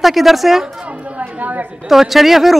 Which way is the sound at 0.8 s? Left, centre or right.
Right.